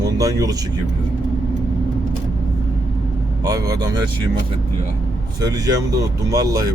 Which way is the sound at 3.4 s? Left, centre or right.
Centre.